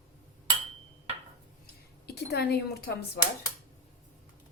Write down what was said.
2 tane yumurtamız var.